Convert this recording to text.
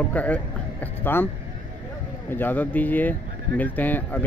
का इख्तिताम, इजाज़त दीजिए, मिलते हैं अगले।